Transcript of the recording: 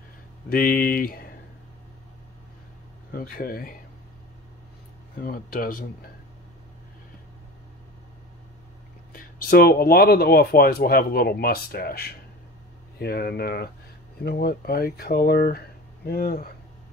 Okay. No, it doesn't. So a lot of the OFYs will have a little mustache. And you know what? Eye color. Yeah.